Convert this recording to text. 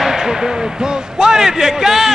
What have you got?